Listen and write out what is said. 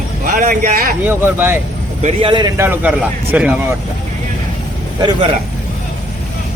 வாடா இங்க. நீ உட்கார் பாய். பெரிய ஆளே ரெண்டு ஆள் உட்காரலாம். சரி. அவன் வரட்டும். சரி உட்கார்றா.